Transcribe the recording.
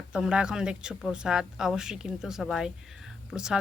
তোমরা এখন দেখছো প্রসাদ, অবশ্যই কিন্তু সবাই প্রসাদ।